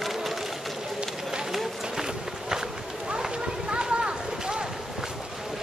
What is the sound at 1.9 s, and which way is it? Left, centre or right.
Run, centre.